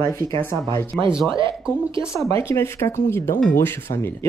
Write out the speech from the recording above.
Vai ficar essa bike. Mas olha como que essa bike vai ficar com o guidão roxo, família.